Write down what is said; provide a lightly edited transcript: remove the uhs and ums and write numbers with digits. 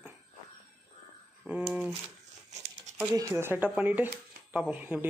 Okay, இதை setup பண்ணிவிட்டு பார்ப்போம் எப்படி.